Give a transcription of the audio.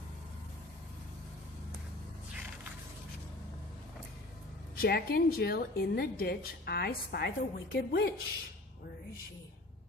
Jack and Jill in the ditch, I spy the wicked witch. Where is she?